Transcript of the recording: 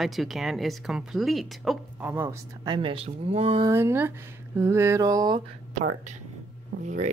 My toucan is complete. Oh, almost. I missed one little part right.